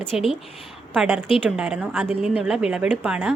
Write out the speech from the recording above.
ചെടി പടർത്തിയിട്ടുണ്ടായിരുന്നു. അതിൽ നിന്നുള്ള വിളവെടുപ്പാണ്.